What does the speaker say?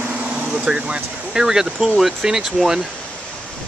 We'll take a glance at the pool. Here we got the pool at Phoenix 1.